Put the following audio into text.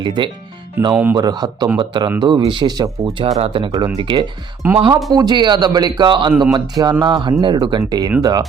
November 19ರಂದು ವಿಶೇಷ ಪೂಜಾರಾಧನೆಗಳೊಂದಿಗೆ ಮಹಾಪೂಜೆಯಾದ ಬಳಿಕ ಅಂದು ಮಧ್ಯಾಹ್ನ 12 ಗಂಟೆಯಿಂದ.